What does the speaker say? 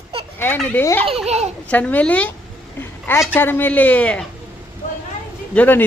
એ નિધિ, શર્મિલી, એ શર્મિલી, જો તો.